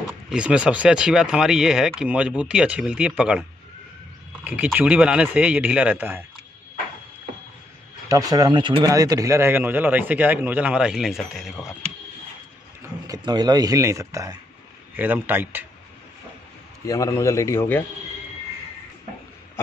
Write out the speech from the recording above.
इसमें सबसे अच्छी बात हमारी ये है कि मजबूती अच्छी मिलती है पकड़, क्योंकि चूड़ी बनाने से ये ढीला रहता है। टब से अगर हमने चूड़ी बना दी तो ढीला रहेगा नोजल, और ऐसे क्या है कि नोजल हमारा हिल नहीं सकता है। देखो आप कितना हिला, हिल नहीं सकता है, एकदम टाइट। ये हमारा नोजल रेडी हो गया।